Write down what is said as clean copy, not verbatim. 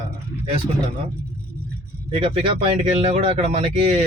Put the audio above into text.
వేసుకుంటాను. ఇక పికప్ పాయింట్కి వెళ్ళినా కూడా అక్కడ మనకి